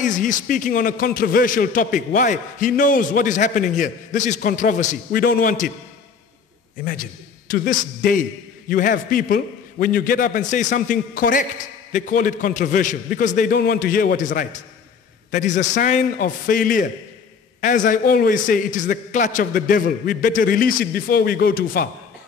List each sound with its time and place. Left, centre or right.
0.0 s a man's voice: left
6.8 s a man's voice: left